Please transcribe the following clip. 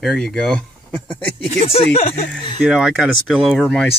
There you go. You can see, you know, I kind of spill over my